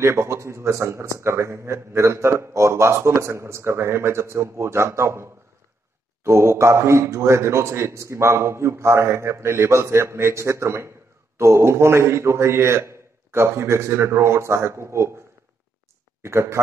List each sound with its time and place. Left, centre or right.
0.0 s a man's voice: right
16.2 s speech: right